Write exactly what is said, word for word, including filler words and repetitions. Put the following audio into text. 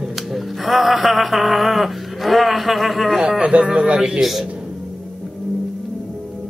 It doesn't look like a human.